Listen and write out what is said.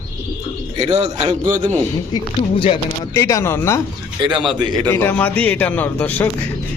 এটা আমি কয়ে দেবো। একটু বুঝা দেন, এটা নর না? এটা মাদি, এটা এটা মাদি, এটা নর। দর্শক।